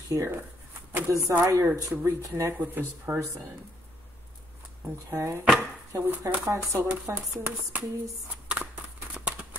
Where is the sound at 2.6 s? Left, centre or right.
Right.